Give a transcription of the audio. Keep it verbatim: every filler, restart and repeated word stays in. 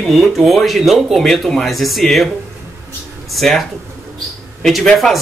Muito hoje, não cometo mais esse erro, certo? A gente vai fazer.